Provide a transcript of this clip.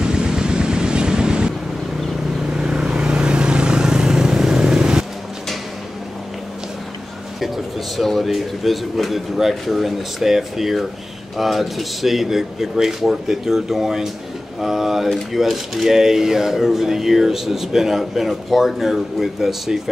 At the facility to visit with the director and the staff here to see the great work that they're doing. USDA over the years has been a partner with CFAB.